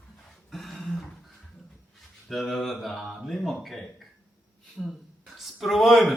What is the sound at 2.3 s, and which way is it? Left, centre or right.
A man's voice, centre.